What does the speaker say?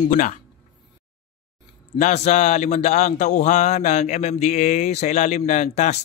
Na. Nasa 500 tauhan ng MMDA sa ilalim ng Task